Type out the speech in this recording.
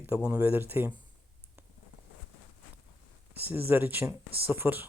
Bunu belirteyim. Sizler için 0.